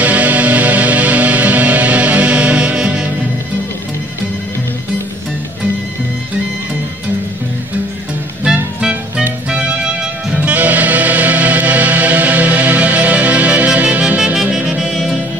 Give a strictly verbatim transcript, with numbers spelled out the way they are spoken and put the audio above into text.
(no speech)